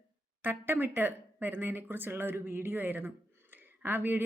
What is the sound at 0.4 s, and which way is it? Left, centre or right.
A woman's voice, right.